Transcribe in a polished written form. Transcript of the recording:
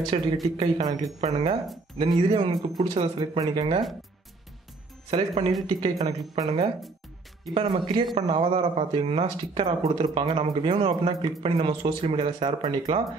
Side tick ஐக்கானை click பண்ணுங்கள். தென் இதுலேயே உங்களுக்கு பிடிச்சதை செலக்ட் பண்ணிக்கோங்க. செலக்ட் பண்ணிவிட்டு டிக் ஐக்கானை கிளிக் பண்ணுங்கள். இப்போ நம்ம கிரியேட் பண்ண அவதாரை பார்த்தீங்கன்னா ஸ்டிக்கராக கொடுத்துருப்பாங்க. நமக்கு வேணும் அப்படின்னா கிளிக் பண்ணி நம்ம சோசியல் மீடியாவில் ஷேர் பண்ணிக்கலாம்.